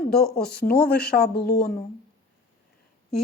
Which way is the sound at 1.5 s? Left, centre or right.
Centre.